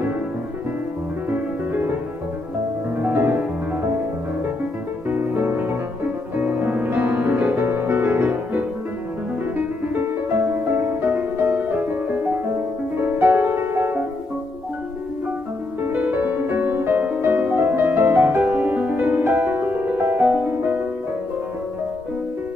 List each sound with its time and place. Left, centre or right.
1.3 s music: right
3.0 s music: right
5.1 s music: right
15.9 s music: right